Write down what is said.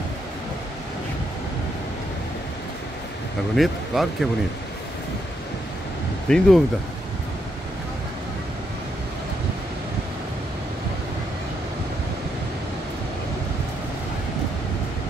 É bonito? Claro que é bonito. Não tem dúvida.